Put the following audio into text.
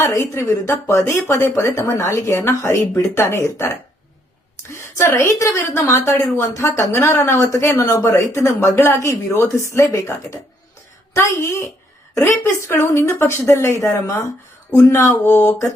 ರೈತರ ವಿರುದ್ಧ ಪದೇ ಪದೇ ಪದೇ ತಮ್ಮ ನಾಲಿಗೆಯನ್ನ ಹರಿ ಬಿಡ್ತಾನೆ ಇರ್ತಾರೆ. ಸೊ ರೈತರ ವಿರುದ್ಧ ಮಾತಾಡಿರುವಂತಹ ಕಂಗನಾ ರನಾವತ್ಗೆ ನಾನೊಬ್ಬ ರೈತನ ಮಗಳಾಗಿ ವಿರೋಧಿಸಲೇಬೇಕಾಗಿದೆ. ತಾಯಿ, ರೇಪಿಸ್ಟ್ಗಳು ನಿನ್ನ ಪಕ್ಷದಲ್ಲೇ ಇದಾರಮ್ಮ. ಉನ್ನಾವೋ.